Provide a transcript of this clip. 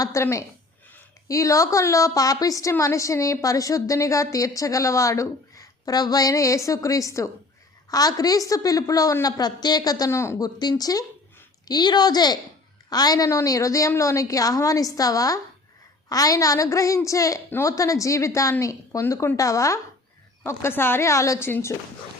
మాత్రమే. ఈ లోకంలో పాపిష్టి మనిషిని పరిశుద్ధునిగా తీర్చగలవాడు ప్రభువైన యేసుక్రీస్తు. ఆ క్రీస్తు పిలుపులో ఉన్న ప్రత్యేకతను గుర్తించి ఈరోజే ఆయనను నీ హృదయంలోనికి ఆహ్వానిస్తావా? ఆయన అనుగ్రహించే నూతన జీవితాన్ని పొందుకుంటావా? ఒక్కసారి ఆలోచించు.